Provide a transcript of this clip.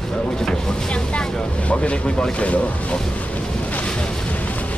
来，我这边。两袋。我给你几包你过落。